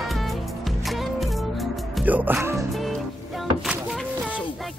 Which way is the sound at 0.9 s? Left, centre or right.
Centre.